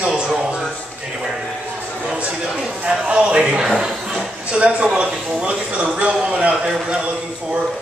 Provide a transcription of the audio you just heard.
Those roles anywhere. We don't see them at all anywhere. So that's what we're looking for. We're looking for the real woman out there. We're not looking for